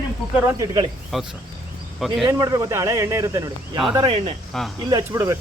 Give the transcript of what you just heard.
ನಿಮ್ಮ ಕುಕ್ಕರ್ ಅಂತ ಇಟ್ಕೊಳ್ಳಿ. ಹೌದು ಸರ್. ನೀವು ಏನ್ ಮಾಡ್ಬೇಕು ಗೊತ್ತಾ? ಹಳೆ ಎಣ್ಣೆ ಇರುತ್ತೆ ನೋಡಿ, ಯಾವ್ದಾರ ಎಣ್ಣೆ ಇಲ್ಲಿ ಹಚ್ಬಿಡ್ಬೇಕು.